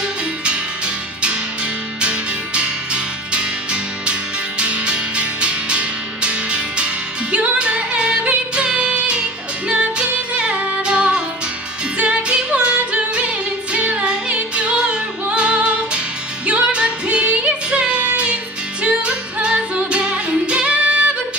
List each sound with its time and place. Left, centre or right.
2.0 s music: right